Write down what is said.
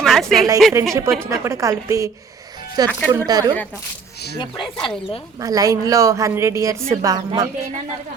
Like friendship వచ్చినా కూడా కలిపి జరుపుకుంటారు. మా లైన్లో 100 ఇయర్స్ బామ్మ.